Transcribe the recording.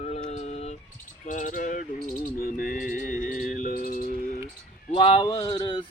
खरडून नेलं वावर.